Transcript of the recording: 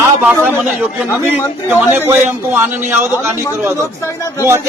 આ ભાષા મને યોગ્ય નથી કે મને કોઈ એમ કહું આને નહીં આવવા દો કે આ નહીં કરવા દો. હું.